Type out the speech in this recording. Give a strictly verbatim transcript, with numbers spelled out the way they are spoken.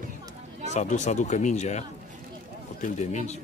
S-a dus să aducă mingea, copil de mingi.